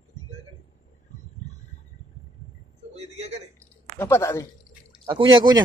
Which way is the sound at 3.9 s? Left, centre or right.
Centre.